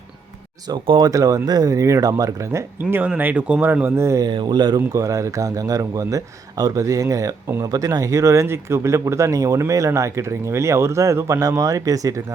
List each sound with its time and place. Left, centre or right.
0.7 s a man's voice: right
3.2 s speech: right
4.3 s speech: right
4.9 s a man's voice: right